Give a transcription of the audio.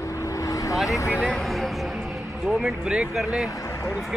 पानी पी ले, 2 minute break कर ले और उसके।